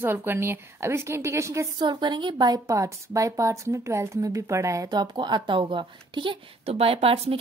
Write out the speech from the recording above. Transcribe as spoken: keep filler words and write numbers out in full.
Solve करनी है। अब इसकी इंटीग्रेशन कैसे सॉल्व करेंगे, by parts. By parts हमने ट्वेल्थ में भी पढ़ा है तो आपको आता होगा, ठीक है। तो बाय पार्ट्स में।